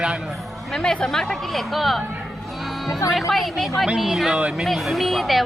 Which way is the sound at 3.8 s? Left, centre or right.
Centre.